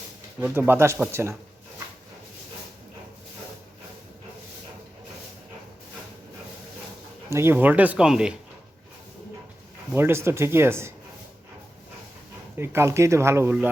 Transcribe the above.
ওর তো বাতাস পাচ্ছে না। নাকি ভোল্টেজ কম রে? ভোল্টেজ তো ঠিকই আছে, এই কালকেই তো ভালো বললো।